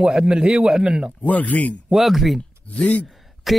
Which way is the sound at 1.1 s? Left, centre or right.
Left.